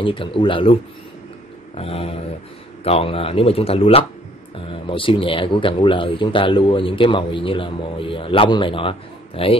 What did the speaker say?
Như cần UL luôn. Còn nếu mà chúng ta lua lắp mồi siêu nhẹ của cần UL thì chúng ta lua những cái mồi như là mồi lông này nọ. Đấy.